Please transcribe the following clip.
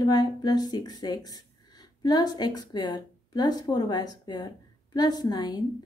Y plus 6x plus x square plus 4y square plus 9.